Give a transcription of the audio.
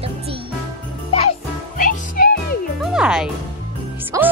They're squishy! Are they?